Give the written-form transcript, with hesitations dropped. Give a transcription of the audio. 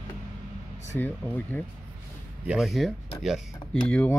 See over here? Yes. Right here? Yes. If you